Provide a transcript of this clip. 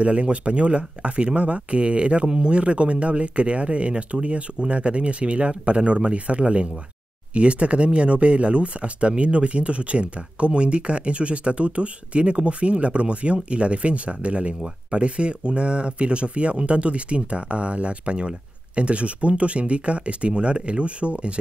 De la lengua española, afirmaba que era muy recomendable crear en Asturias una academia similar para normalizar la lengua. Y esta academia no ve la luz hasta 1980. Como indica en sus estatutos, tiene como fin la promoción y la defensa de la lengua. Parece una filosofía un tanto distinta a la española. Entre sus puntos indica estimular el uso,